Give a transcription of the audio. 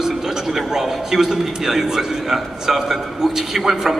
In touch with the robot. He was the, yeah, he was. Yeah, so after he went from